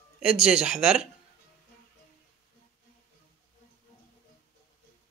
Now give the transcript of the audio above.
الدجاج حضر.